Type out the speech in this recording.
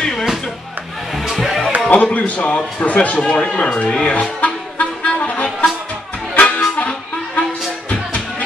On the blues harp, Professor Warwick Murray.